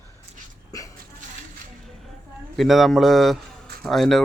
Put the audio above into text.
പിന്നെ നമ്മൾ അതിന്റെ.